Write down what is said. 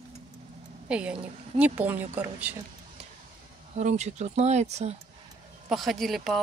Я не помню, короче. Ромчик тут мается. Походили по